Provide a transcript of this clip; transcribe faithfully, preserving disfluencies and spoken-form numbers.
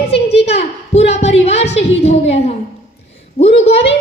सिंह जी का पूरा परिवार शहीद हो गया था। गुरु गोविंद।